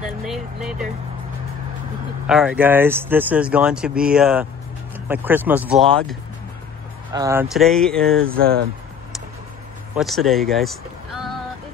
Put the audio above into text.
Then later. All right, guys, this is going to be my Christmas vlog. Today is, what's today, you guys?